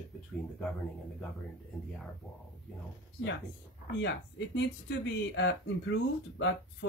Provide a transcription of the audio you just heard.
Between the governing and the governed in the Arab world, you know. So yes, yes, it needs to be improved, but for